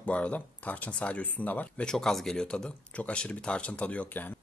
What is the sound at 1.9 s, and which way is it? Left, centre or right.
Speech, centre.